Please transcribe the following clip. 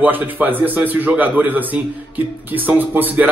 Gosta de fazer são esses jogadores assim que são considerados.